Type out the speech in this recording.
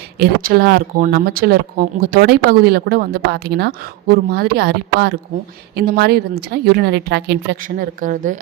எரிச்சலாக இருக்கும், நமைச்சல் இருக்கும். உங்கள் தொடை பகுதியில் கூட வந்து பார்த்தீங்கன்னா ஒரு மாதிரி அரிப்பாக இருக்கும். இந்த மாதிரி இருந்துச்சுன்னா urinary tract infection இருக்கிறது.